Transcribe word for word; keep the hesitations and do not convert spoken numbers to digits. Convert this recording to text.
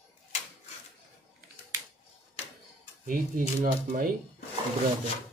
He is not my brother.